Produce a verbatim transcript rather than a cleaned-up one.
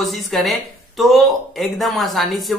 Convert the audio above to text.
कोशिश करें तो एकदम आसानी से।